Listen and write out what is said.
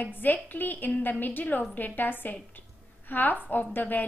Exactly in the middle of data set, half of the